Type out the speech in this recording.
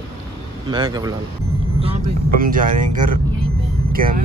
मैं क्या बुला लूँ? हम जा रहे हैं घर। क्या?